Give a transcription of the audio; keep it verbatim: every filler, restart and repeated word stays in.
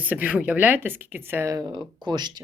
Собі уявляєте, скільки це коштів?